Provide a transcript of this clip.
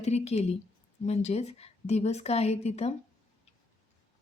केली, म्हणजेच दिवस काय आहे तिथं?